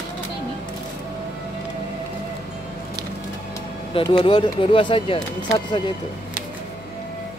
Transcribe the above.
Apa ini? Udah dua-dua saja, satu saja itu.